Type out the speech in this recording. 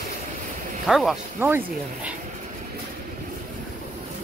Car wash, noisy over there.